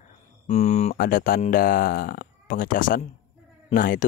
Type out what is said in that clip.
Ada tanda pengecasan. Nah, itu.